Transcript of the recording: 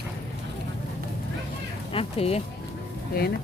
อ่ะถือนะ